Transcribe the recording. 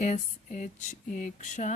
SHA ಕ್ಷ.